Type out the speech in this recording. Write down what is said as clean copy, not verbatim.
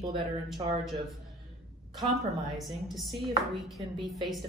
That are in charge of compromising to see if we can be face to